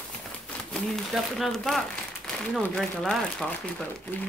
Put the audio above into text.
We used up another box. We don't drink a lot of coffee, but we